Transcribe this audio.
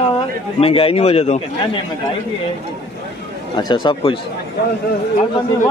مہنگائی نی وجہ تو؟ نہیں، نہیں، مہنگائی بھی ہے۔ اچھا، سب کچھ۔